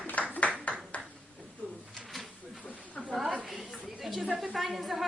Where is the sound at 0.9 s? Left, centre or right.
Left.